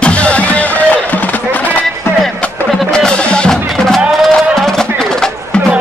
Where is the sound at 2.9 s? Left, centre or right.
Centre.